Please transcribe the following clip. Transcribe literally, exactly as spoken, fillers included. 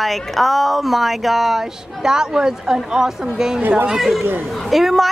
Like, oh my gosh, that was an awesome game though. It was a good game. It reminds